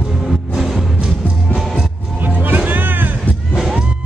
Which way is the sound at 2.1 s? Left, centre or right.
Right.